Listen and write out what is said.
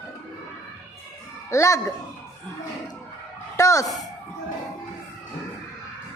Leg, toes.